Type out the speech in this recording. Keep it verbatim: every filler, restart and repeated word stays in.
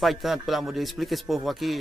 Pai tanto, pelo amor de Deus, explica esse povo aqui.